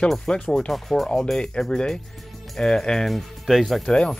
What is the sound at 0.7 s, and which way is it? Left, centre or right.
Speech, centre.